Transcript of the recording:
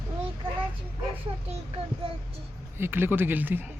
मी इकडं इकडे गेलती. इकडे कुठे गेली ती?